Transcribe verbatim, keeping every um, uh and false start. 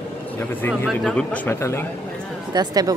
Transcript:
Ja, wir sehen hier den berühmten Schmetterling. Das ist der